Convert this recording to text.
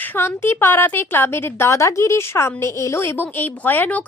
শান্তিপাড়াতে ক্লাবের দাদাগিরি সামনে এলো এবং এই ভয়ানক।